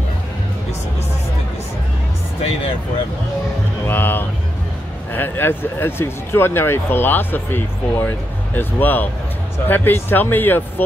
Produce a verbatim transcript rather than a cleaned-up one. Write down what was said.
It's, it's, it's stay there forever. Wow. That's, that's extraordinary philosophy for it as well. Pepe, So it's- tell me your full.